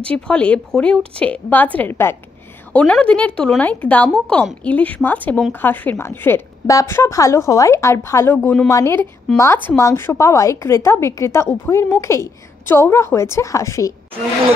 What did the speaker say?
ফলে ভরে উঠছে বাজারের ব্যাগ। অন্যান্য দিনের তুলনায় দামও কম ইলিশ মাছ এবং খাসির মাংসের। ব্যবসা ভালো হওয়ায় আর ভালো গুণমানের মাছ মাংস পাওয়ায় ক্রেতা বিক্রেতা উভয়ের মুখেই চওড়া হয়েছে হাসি।